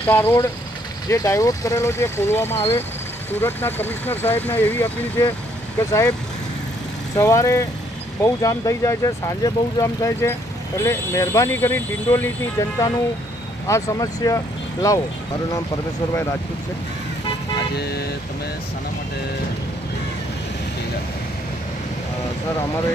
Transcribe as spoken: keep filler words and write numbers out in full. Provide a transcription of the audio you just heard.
તો આ રોડ જે ડાયવર્ટ કરેલો છે ખોલવામાં આવે. સુરતના કમિશનર સાહેબને એવી અપીલ છે કે સાહેબ, સવારે બહુ જામ થઈ જાય છે, સાંજે બહુ જામ થાય છે, એટલે મહેરબાની કરીને ડિંડોલીની જનતાનું આ સમસ્યા લાવો. મારું નામ પરમેશ્વરભાઈ રાજપૂત છે. આજે તમે શાના માટે ભેગા? અ, સર, અમારો.